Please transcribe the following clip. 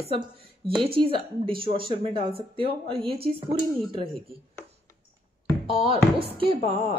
सब ये चीज़ आप डिश वॉशर में डाल सकते हो और ये चीज़ पूरी नीट रहेगी। और उसके बाद।